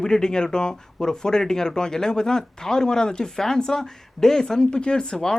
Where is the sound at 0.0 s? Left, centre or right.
Centre.